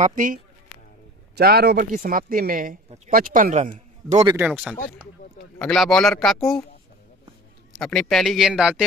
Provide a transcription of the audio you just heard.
समाप्ति 4 ओवर की समाप्ति में 55 रन, 2 विकेट का नुकसान। अगला बॉलर काकू अपनी पहली गेंद डालते।